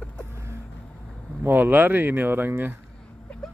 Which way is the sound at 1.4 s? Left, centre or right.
Right.